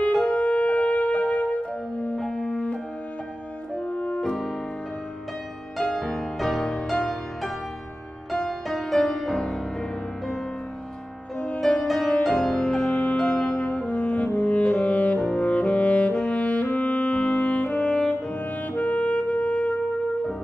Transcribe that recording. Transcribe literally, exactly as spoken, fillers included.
(no speech)